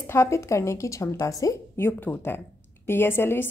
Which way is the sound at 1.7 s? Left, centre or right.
Left.